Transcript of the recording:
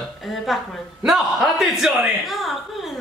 Pac-Man. No, attenzione! No, come?